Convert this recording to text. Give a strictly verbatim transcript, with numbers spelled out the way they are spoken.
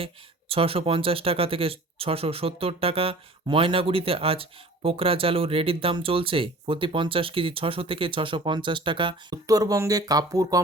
ছশো পঞ্চাশ টাকা থেকে ছশো সত্তর টাকা। ময়নাগুড়িতে আজ পোখরাজ আলুর রেডির দাম চলছে প্রতি পঞ্চাশ কেজি ছশো থেকে ছশো পঞ্চাশ টাকা। উত্তরবঙ্গে কাপড় কম।